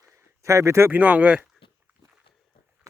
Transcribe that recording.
ใช้ไปเถอะพี่น้องเอ้ย